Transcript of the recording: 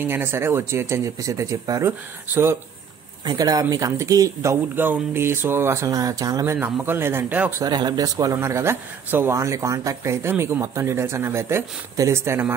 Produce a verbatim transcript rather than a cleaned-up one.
అయినా సరే వచ్చేయచ్చు అని చెప్పేసి అయితే చెప్పారు. సో ఇక్కడ మీకు అంతకీ డౌట్గా ఉండి సో అసలు నా ఛానల్ మీద నమ్మకం లేదంటే ఒకసారి హెల్ప్ డెస్క్ వాళ్ళు ఉన్నారు కదా, సో వాళ్ళని కాంటాక్ట్ అయితే మీకు మొత్తం డీటెయిల్స్ అనేవి అయితే తెలుస్తాయి అన్నమాట.